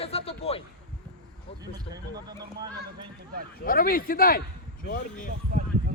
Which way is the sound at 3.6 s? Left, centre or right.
Left.